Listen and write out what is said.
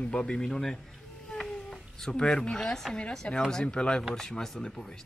Babi minune. Superb. Miroase, miroase. Ne auzim pe live-uri și mai stăm de povești.